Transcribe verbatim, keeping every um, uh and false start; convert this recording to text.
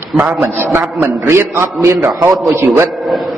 បើមិនស្ដាប់មិនរៀន អត់មានរហូតមួយជីវិត។